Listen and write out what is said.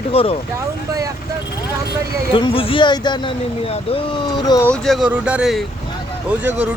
করো। ডাউন ভাই, একটা টান মারি। তুমি বুঝিয়া আইতা না নি মিয়া, দূর, ও যে গরুটা রে, ও যে গরু।